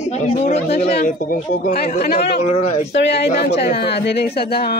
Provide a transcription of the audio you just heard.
Burot na siya. Pugong-pugong. Ay, ano? Storya ay lang siya na dili sa da.